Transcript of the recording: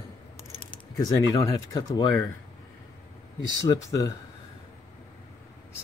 Because then you don't have to cut the wire. You slip the